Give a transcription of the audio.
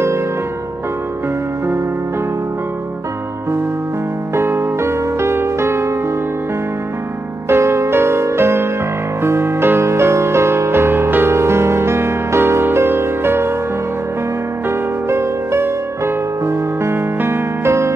(no speech)